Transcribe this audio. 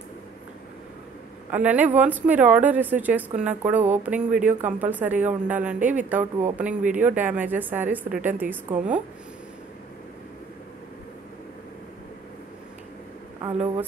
అలానే వన్స్ మీరు order receive చేసుకున్నా కూడా ఓపెనింగ్ వీడియో కంపల్సరీగా ఉండాలండి. Without opening video damages sarees return తీసుకోము. All over.